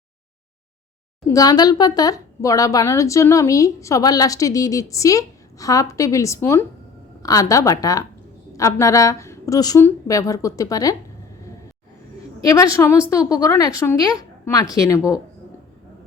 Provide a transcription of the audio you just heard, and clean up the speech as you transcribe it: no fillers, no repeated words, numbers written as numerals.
গাঁদাল পাতার বড়া বানানোর জন্য আমি সবার লাস্টে দিয়ে দিচ্ছি half table spoon আদা বাটা। আপনারা রসুন ব্যবহার করতে পারেন। এবার সমস্ত উপকরণ একসঙ্গে মাখিয়ে নেব।